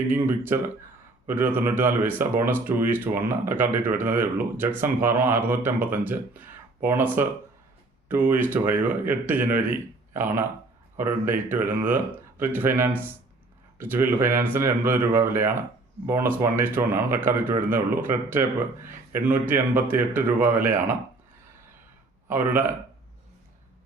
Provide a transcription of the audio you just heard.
Thinking picture 1 രൂപ 94 പൈസ, bonus 2:1, record date വരുന്നതേ ഉള്ളൂ. ജക്സൺ ഫാർമ 655, ബോണസ് 2:5, 8 ജനുവരി ആണ് അവരുടെ ഡേറ്റ് വരുന്നത്. Rich field ഫൈനാൻസിന് 80 രൂപ വിലയാണ്, ബോണസ് 1:1 ആണ്, റെക്കോർഡ് ഡേറ്റ് വരുന്നേ ഉള്ളൂ. റെഡ് ടേപ്പ് 888 രൂപ വിലയാണ് അവരുടെ.